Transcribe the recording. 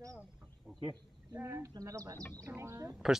Thank you. The middle button. Push.